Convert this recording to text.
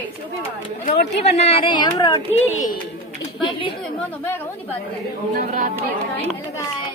रोटी बना रहे हैं हम, रोटी। नवरात्रि।